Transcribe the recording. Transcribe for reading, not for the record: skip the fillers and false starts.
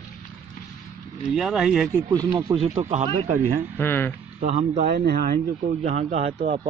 या रही है कि कुछ न कुछ तो कहबे करिहैं। तो हम गाए नहीं आए, जो कोई जहाँ गा है तो आप।